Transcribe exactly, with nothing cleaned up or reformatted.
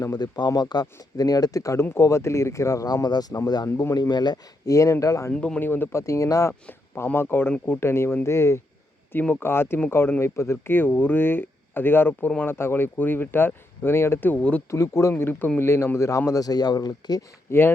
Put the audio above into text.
நமது பாமக. இதனை அடுத்து கடும் கோபத்தில் இருக்கிறார் ராமதாஸ் நமது அன்புமணி மேலே. ஏனென்றால் அன்புமணி வந்து பார்த்திங்கன்னா பாமகவுடன் கூட்டணி வந்து திமுக அதிமுகவுடன் வைப்பதற்கு ஒரு அதிகாரப்பூர்வமான தகவலை கூறிவிட்டார். இதனையடுத்து ஒரு துளி கூட விருப்பமில்லை நமது ராமதாஸ் ஐயா அவர்களுக்கு. ஏன்?